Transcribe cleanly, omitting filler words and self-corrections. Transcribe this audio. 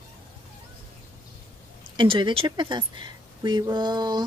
Enjoy the trip with us. We will.